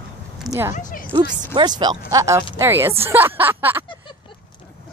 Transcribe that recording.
Yeah. Oops, where's Phil? Uh-oh, there he is.